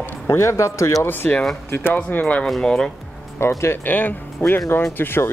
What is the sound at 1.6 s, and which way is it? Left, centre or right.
Speech, left.